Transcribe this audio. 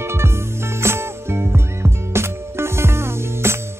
(no speech)